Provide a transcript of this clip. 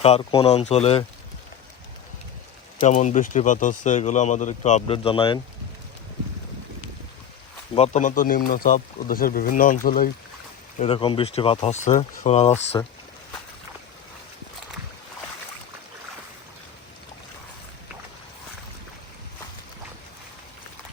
কার কোন অঞ্চলে কেমন বৃষ্টিপাত হচ্ছে এগুলো আমাদের একটু আপডেট জানায়েন। বর্তমান তো নিম্নচাপ, দেশের বিভিন্ন অঞ্চলেই এরকম বৃষ্টিপাত হচ্ছে শোনা যাচ্ছে।